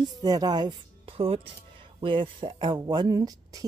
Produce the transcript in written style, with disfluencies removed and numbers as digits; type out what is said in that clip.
That I've put with a 1